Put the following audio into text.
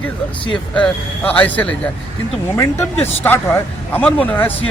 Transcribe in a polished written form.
ISL যায়, কিন্তু momentum যে স্টার্ট হয়, আমার মনে হয়।